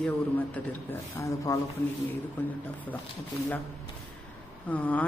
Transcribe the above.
ஒரு மெத்தட் இருக்குது, அதை ஃபாலோ பண்ணிக்கங்க. இது கொஞ்சம் டஃப் தான், ஓகேங்களா?